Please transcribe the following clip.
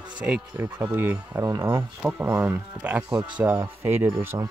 Fake. They're probably, I don't know, Pokemon. The back looks faded or something.